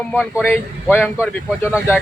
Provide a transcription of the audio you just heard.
অবলম্বন করে এই ভয়ঙ্কর বিপজ্জনক জায়গা।